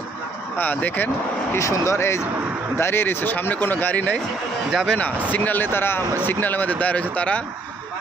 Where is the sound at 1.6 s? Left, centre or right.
Left.